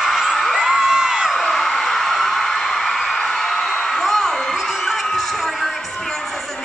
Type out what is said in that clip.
Wow! Would you like to share your experiences in